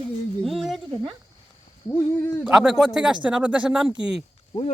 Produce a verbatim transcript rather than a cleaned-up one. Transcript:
হুম, এদিকে না। আপনি কোথা থেকে আসছেন? আপনার দেশের নাম কি?